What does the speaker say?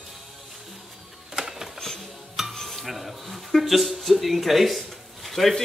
I know. Just in case. Safety.